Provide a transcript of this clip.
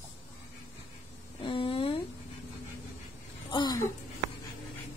Mm. Oh.